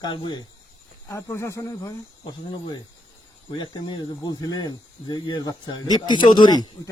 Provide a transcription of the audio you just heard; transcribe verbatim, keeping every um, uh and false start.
কার বইয়ে? আর প্রশাসনের ভয়ে। প্রশাসনের বইয়ে। ওই একটা মেয়ে যে বলছিলেন যে ইয়ের বাচ্চা, এটা দীপ্তি চৌধুরী।